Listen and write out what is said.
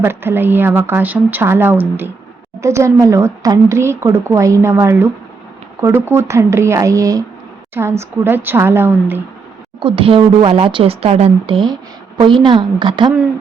భర్తలయ్యే అవకాశం చాలా ఉంది. గత జన్మలో తండ్రి కొడుకు అయిన వాళ్ళు కొడుకు తండ్రి అయ్యే ఛాన్స్ కూడా చాలా ఉంది. దేవుడు అలా చేస్తాడంటే పోయిన గతం.